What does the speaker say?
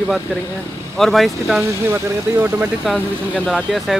की बात करेंगे और भाई इसकी ट्रांसमिशन की बात करेंगे तो ये ऑटोमेटिक ट्रांसमिशन के अंदर आती है।